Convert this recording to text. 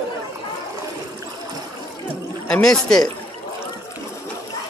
I missed it.